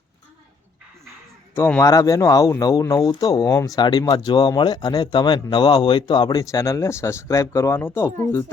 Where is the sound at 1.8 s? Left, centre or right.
Left.